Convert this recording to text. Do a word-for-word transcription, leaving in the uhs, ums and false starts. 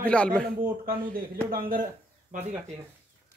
फिलहाल में। लंबोट का नु देख लो डांगर बादी घाटी ने।